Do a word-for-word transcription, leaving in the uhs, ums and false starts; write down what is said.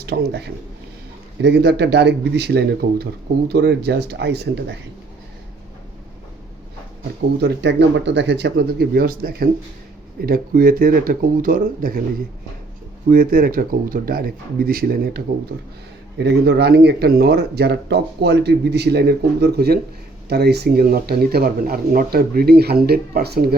Strong দেখেন। এটা কিন্তু একটা ডাইরেক্ট বিদেশি লাইনের কবুতর। কবুতরের জাস্ট আইসেনটা দেখাই, আর কবুতরের ট্যাগ নাম্বারটা দেখাচ্ছি আপনাদেরকে ভিউয়ার্স। দেখেন, এটা কুয়েতের একটা কবুতর। দেখেন, এই যে কুয়েতের একটা কবুতর, ডাইরেক্ট বিদেশি লাইনের একটা কবুতর। এটা কিন্তু রানিং একটা নর। যারা টপ কোয়ালিটির বিদেশি লাইনের কবুতর খোঁজেন, তারা এই সিঙ্গেল নটটা নিতে পারবেন। আর নটটার breeding hundred percent.